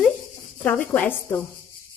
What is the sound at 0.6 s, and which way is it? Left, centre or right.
Speech, centre.